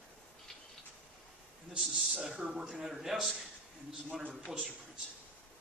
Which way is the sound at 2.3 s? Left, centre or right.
Centre.